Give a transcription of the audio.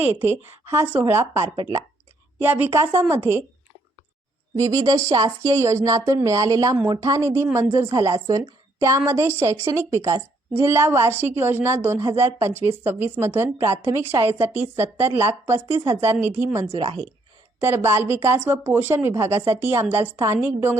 येथे हा सोहळा पार पडला. या विकासामध्ये विविध शासकीय योजनातून मिळालेला मोठा निधी मंजूर झाला असून त्यामध्ये शैक्षणिक विकास जिल्हा वार्षिक योजना 2025-26मधून प्राथमिक शाळेसाठी 70,35,000 निधी मंजूर आहे. तर बालविकास व पोषण विभागासाठी आमदार स्थानिक डोंगरे.